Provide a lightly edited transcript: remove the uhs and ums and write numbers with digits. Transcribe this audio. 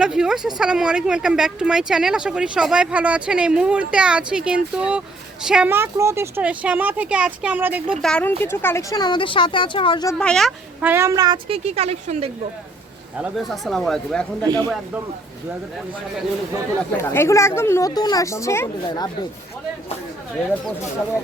Viewers, আসসালামু আলাইকুম, welcome back to my channel. আশা করি সবাই ভালো আছেন। এই মুহূর্তে আছি কিন্তু শ্যামা ক্লথ স্টোরে। শ্যামা থেকে আজকে আমরা দেখব দারুণ কিছু কালেকশন। আমাদের সাথে আছে হযরত ভাইয়া। ভাইয়া, আমরা আজকে কি কালেকশন দেখব? হ্যালো বেশ, আসসালামু আলাইকুম। এখন দেখাবো একদম 2025 সালে ইউনিক নতুন একটা কালেকশন। এগুলো একদম নতুন আসছে। নতুন ডিজাইন আপডেট 2025 সালে।